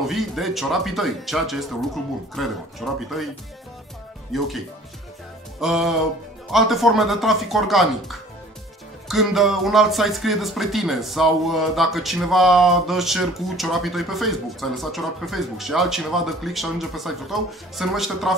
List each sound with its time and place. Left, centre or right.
0.0 s speech: centre
4.3 s speech: centre